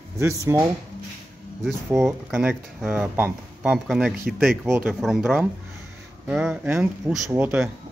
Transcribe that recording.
This small, this for connect pump. Pump connect, he take water from drum and push water.